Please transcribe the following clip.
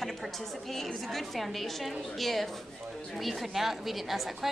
How to participate. It was a good foundation if we didn't ask that question.